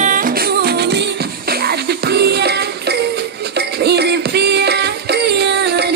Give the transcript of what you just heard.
याद पिया की, मेरे पिया की।